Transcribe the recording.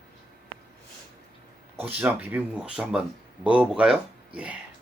고추장 비빔국수 한번 먹어볼까요? 예.